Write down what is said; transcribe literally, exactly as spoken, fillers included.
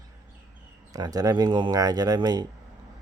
อาจจะได้ไม่งมงายจะได้ไม่